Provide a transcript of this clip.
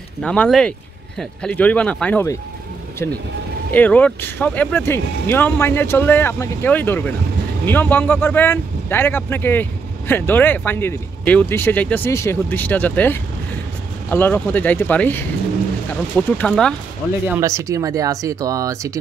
না মানলে খালি জরিমানা, ফাইন হবে, বুঝছেন নি? এই রোড সব এভরিথিং নিয়ম মাইনে চললে আপনাকে কেউই ধরবে না। নিয়ম ভঙ্গ করবেন, ডাইরেক্ট আপনাকে ধরে ফাইন দিয়ে দিবে। এই উদ্দেশ্যে যাইতেছি, সেই উদ্দেশ্যটা যাতে আল্লাহর রহমতে যাইতে পারি, কারণ প্রচুর ঠান্ডা। অলরেডি আমরা সিটির মধ্যে আছি, তো সিটির।